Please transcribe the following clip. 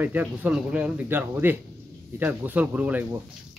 Etia gusol nokorile aru digdar hobo de. Etia gusol kuribo lagibo.